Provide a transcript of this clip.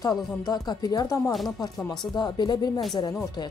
Ortalığında kapilyar damarının partlaması da belə bir mənzərəni ortaya.